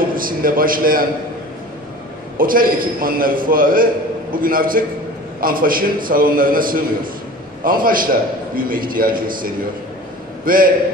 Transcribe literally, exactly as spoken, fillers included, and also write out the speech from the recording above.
Ofisinde başlayan otel ekipmanları fuarı bugün artık ANFAŞ'ın salonlarına sığmıyor. ANFAŞ da büyüme ihtiyacı hissediyor. Ve